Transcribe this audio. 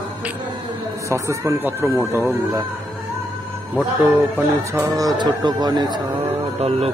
Sausage पनि कत्रो मोटो हो मुला, मोटो पनि छ, छोटो पनि छ, डल्लो।